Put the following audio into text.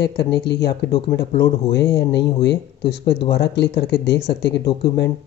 Check करने के लिए कि आपके डॉक्यूमेंट अपलोड हुए या नहीं हुए, तो इस पर दोबारा क्लिक करके देख सकते हैं कि डॉक्यूमेंट।